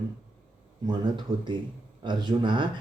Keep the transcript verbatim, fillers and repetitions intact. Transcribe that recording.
म्हणत होते, अर्जुना.